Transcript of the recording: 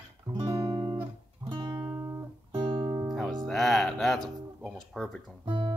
How is that? That's an almost perfect one.